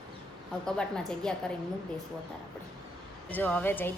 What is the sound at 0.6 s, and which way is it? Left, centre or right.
Speech, centre.